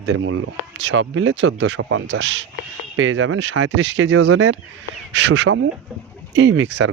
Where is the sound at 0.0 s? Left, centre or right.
Right.